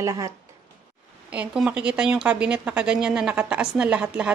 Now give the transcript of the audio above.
Lahat. Ayan, kung makikita nyo yung cabinet, nakaganyan na, nakataas na lahat-lahat.